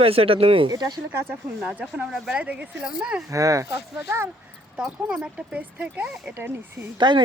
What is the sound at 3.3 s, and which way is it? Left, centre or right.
Speech, right.